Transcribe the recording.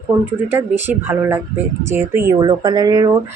কোন চুড়িটা বেশি ভালো লাগবে, যেহেতু ইয়েলো কালারের ওর।